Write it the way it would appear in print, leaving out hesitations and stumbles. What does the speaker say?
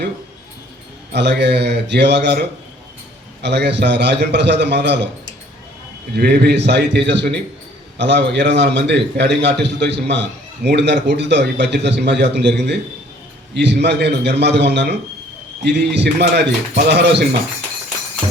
అలాగే జీవా గారు, అలాగే రాజన్ ప్రసాద్ మనరాలు, బేబీ సాయి తేజస్విని, అలా 24 మంది ప్యాడింగ్ ఆర్టిస్టులతో ఈ సినిమా 3.5 కోట్లతో ఈ బడ్జెట్తో సినిమా చేయడం జరిగింది. ఈ సినిమాకి నేను నిర్మాతగా ఉన్నాను. ఈ సినిమా నాది 16వ సినిమా.